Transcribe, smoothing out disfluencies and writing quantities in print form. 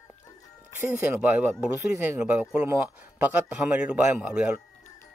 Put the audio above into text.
先生の場合は、ブルース・リー先生の場合は、このままパカッとはめれる場合もあるやろ。